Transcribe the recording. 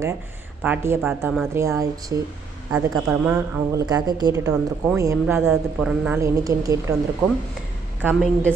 பாட்டியை பார்த்த மாதிரி ஆயிடுச்சு. அதுக்கப்புறமா அவங்களுக்காக கேட்டுட்டு வந்திருக்கோம். 80வது பிறந்த நாள் என்றைக்குன்னு கேட்டுட்டு வந்திருக்கோம். கம்மிங்.